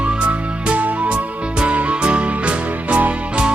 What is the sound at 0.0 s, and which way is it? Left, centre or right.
Music, right.